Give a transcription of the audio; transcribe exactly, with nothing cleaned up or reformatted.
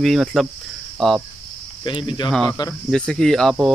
भी मतलब आप कहीं भी जॉब हाँ, पाकर, जैसे कि आप।